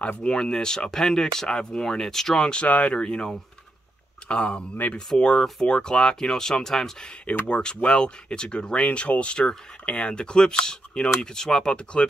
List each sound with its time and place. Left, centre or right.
0.2 s speech: centre
2.6 s speech: left
4.3 s speech: left
7.4 s speech: left